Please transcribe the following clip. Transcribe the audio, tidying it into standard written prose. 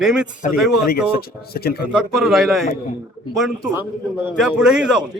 नेहमीच सदैव तो तत्पर राहिला आहे, परंतु त्या पुढेही जाऊन.